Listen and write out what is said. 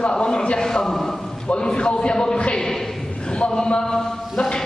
ونعطي حقه وننفقه في أبواب الخير. اللهم نقي.